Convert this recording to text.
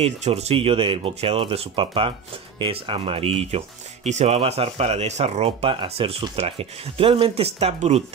El chorcillo del boxeador de su papá es amarillo. Y se va a basar para de esa ropa hacer su traje. Realmente está brutal.